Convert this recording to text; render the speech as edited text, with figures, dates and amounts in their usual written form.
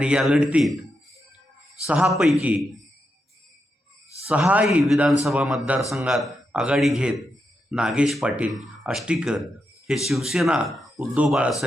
या लढतीत सहापैकी सहाही विधानसभा मतदारसंघात आघाडी घेत नागेश पाटील आष्टीकर हे शिवसेना उद्धव बाळासाहेब.